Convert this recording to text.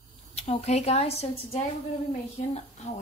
Okay guys, so today we're going to be making our